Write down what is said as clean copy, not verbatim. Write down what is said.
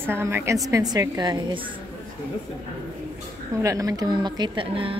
Sa Mark and Spencer, guys. Wala naman kami makita na.